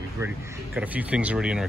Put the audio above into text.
We've already got a few things already in our